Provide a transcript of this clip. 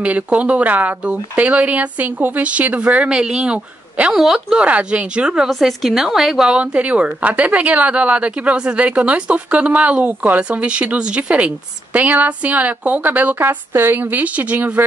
Vermelho com dourado. Tem loirinha assim com o vestido vermelhinho. É um outro dourado, gente. Juro pra vocês que não é igual ao anterior. Até peguei lado a lado aqui pra vocês verem que eu não estou ficando maluca. Olha, são vestidos diferentes. Tem ela assim, olha, com o cabelo castanho, vestidinho